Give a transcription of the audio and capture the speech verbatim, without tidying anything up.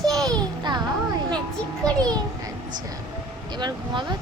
তাই? ম্যাজিক করে। আচ্ছা, এবার ঘুমাবে।